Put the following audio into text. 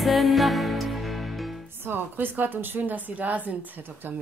Nacht. So, grüß Gott und schön, dass Sie da sind, Herr Dr.